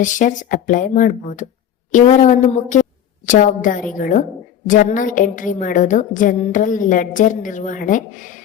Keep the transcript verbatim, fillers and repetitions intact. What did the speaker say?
Freshers apply ಮಾಡ್ಬೋದು. ಇವರ ಒಂದು ಮುಖ್ಯ ಜವಾಬ್ದಾರಿಗಳು ಜರ್ನಲ್ ಎಂಟ್ರಿ ಮಾಡೋದು, ಜನರಲ್ ಲೆಡ್ಜರ್ ನಿರ್ವಹಣೆ.